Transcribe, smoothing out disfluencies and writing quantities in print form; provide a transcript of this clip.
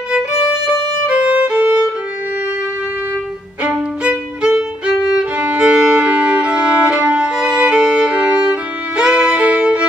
(no speech)